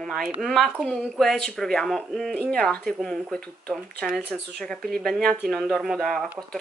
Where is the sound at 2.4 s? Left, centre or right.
Left.